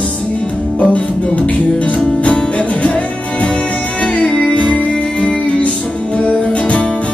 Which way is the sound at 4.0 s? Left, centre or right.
Left.